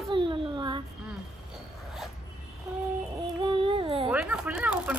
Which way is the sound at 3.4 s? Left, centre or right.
Centre.